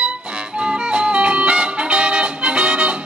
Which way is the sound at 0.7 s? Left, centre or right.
Right.